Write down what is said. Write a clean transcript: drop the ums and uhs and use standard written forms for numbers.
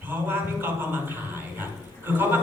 เพราะว่าพี่ก๊อฟเอามาขายค่ะ คือเขามา